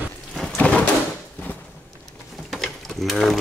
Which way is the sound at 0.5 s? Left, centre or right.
Centre.